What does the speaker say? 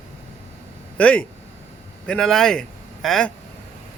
เฮ้ย เป็นอะไรฮะ?